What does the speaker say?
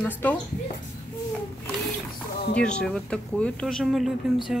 На стол. Держи, вот такую тоже мы любим взять.